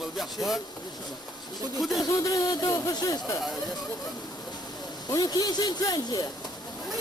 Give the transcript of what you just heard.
Куда смотри на этого фашиста? У них есть лицензия.